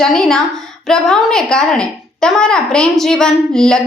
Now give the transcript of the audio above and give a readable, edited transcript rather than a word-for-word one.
શનિના પ્રભાવને કારણે તમારા પ્રેમ જીવન, લગ્ન.